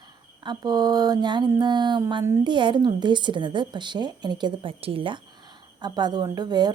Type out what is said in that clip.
അപ്പോൾ ഞാനിന്ന് മന്തിയായിരുന്നു ഉദ്ദേശിച്ചിരുന്നത്, പക്ഷേ എനിക്കത് പറ്റിയില്ല. അപ്പോൾ അതുകൊണ്ട് വേറെ.